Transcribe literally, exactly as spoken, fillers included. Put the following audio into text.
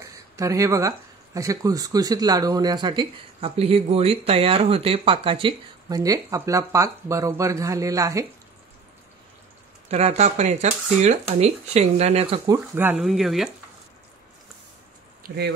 तर हे बघा, असे खुसखुशीत लाडू होण्यासाठी आपली ही गोळी तयार होते पाकाची, म्हणजे आपला पाक बरोबर झालेला आहे. तर आता आपण याच्यात तीळ आणि शेंगदाण्याचा कूट घालून घेऊया. तर हे.